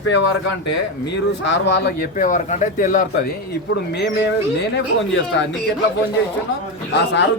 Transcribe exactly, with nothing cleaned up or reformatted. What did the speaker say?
చెప్పే వరకు అంటే, మీరు సార్ వాళ్ళకి చెప్పే వరకు అంటే తెల్లారుతుంది. ఇప్పుడు మేమే నేనే ఫోన్ చేస్తా. నీకు ఎట్లా ఫోన్ చేస్తున్నా ఆ సారు.